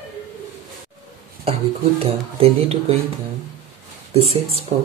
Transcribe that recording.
I will go down, the needle going down the same spot.